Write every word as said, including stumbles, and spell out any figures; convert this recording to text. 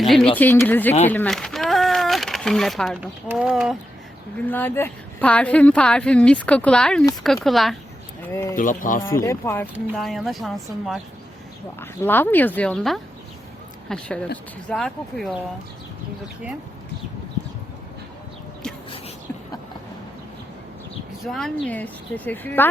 Bildiğim iki İngilizce Ha. kelime. Aa, Cümle pardon. Oo, bugünlerde Parfüm parfüm, mis kokular, mis kokular. Evet, De la parfüm. bugünlerde parfümden yana şansın var. Love mı yazıyor onda? Ha şöyle tut. Güzel kokuyor. Dur bakayım. Güzelmiş. Teşekkür ederim. Ben